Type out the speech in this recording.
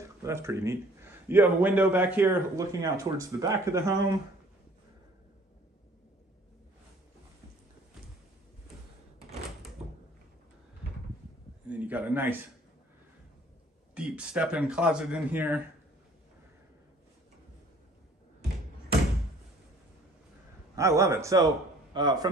But that's pretty neat. You have a window back here looking out towards the back of the home. And then you got a nice deep step-in closet in here. I love it. So from